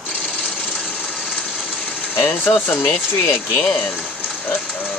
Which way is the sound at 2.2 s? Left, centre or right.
Left.